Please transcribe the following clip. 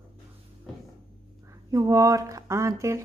You work until